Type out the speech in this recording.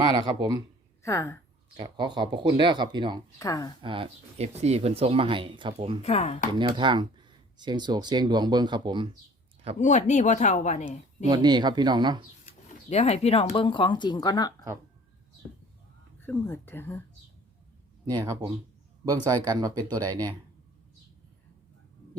มาแล้วครับผม ค่ะ ก็ขอขอบพระคุณเด้อครับพี่น้อง ค่ะ FC เพิ่นส่งมาให้ครับผม ค่ะ เป็นแนวทางเสียงโศกเสียงดวงเบิ้งครับผม ครับ งวดนี้บ่เท่าบ่นี่ งวดนี้ครับพี่น้องเนาะ เดี๋ยวให้พี่น้องเบิ่งของจริงก่อนเนาะ ครับ คือมืดเถอะฮะ เนี่ยครับผมเบิ้งซอยกันว่าเป็นตัวใดเนี่ย